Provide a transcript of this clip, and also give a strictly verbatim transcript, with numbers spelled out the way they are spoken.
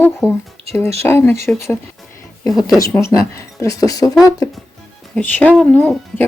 Моху чи лишайник, що це, його теж можна пристосувати. Хоча, ну, як